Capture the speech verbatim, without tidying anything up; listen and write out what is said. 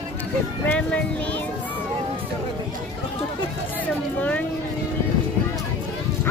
Remelies. Some morning.